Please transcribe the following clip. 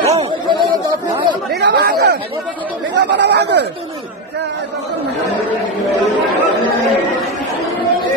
Linga mana? Linga mana?